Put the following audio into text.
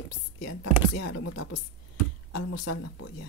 Yan, tapos ihalo mo, tapos almusal na po yan.